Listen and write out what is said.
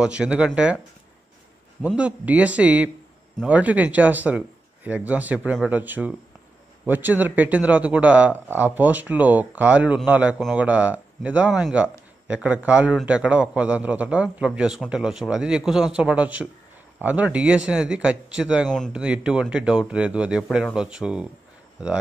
ఎందుకంటే ముందు DSC notification ఇచ్చేస్తారు, ఎగ్జామ్స్ ఎప్పుడైనా పెట్టవచ్చు. వచ్చిన తర్వాత పెట్టిన తర్వాత కూడా ఆ పోస్టులో ఖాళీలు ఉన్నా లేకున్నా కూడా నిదానంగా ఎక్కడ ఖాళీలు ఉంటే అక్కడ ఒక్క దాని తర్వాత ఫిలప్ చేసుకుంటే వెళ్ళవచ్చు. అది ఎక్కువ సంవత్సరాలు పడవచ్చు. అందులో డిఎస్సి అనేది ఖచ్చితంగా ఉంటుంది, ఎటువంటి డౌట్ లేదు, అది ఎప్పుడైనా ఉండొచ్చు. అది.